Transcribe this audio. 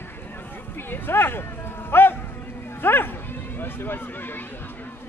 Serge! Hop! Serge! Ouais, c'est vrai, c'est vrai.